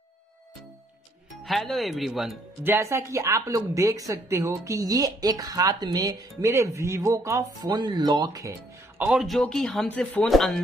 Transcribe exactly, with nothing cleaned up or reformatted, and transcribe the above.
Hello everyone, जैसा कि आप लोग देख सकते हो कि ये एक हाथ में मेरे वीवो का फोन लॉक है और जो कि हमसे फोन।